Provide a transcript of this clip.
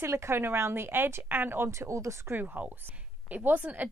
Silicone around the edge and onto all the screw holes. It wasn't a